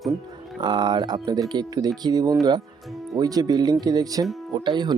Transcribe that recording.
আর আপনাদেরকে একটু দেখিয়ে দিই বন্ধুরা, ওই যে বিল্ডিংটি দেখছেন ওটাই হলো।